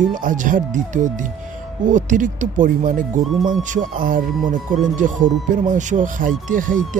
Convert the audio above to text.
আজহার দ্বিতীয় দিন। ও অতিরিক্ত পরিমাণে গরুর মাংস আর মনে করেন যে খরুপের মাংস খাইতে খাইতে।